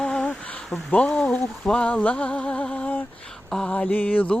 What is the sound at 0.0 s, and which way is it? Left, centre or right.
Insect, centre.